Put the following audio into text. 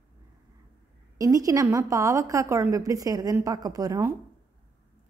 இன்றைக்கி நம்ம பாவக்காய் குழம்பு எப்படி செய்கிறதுன்னு பார்க்க போகிறோம்.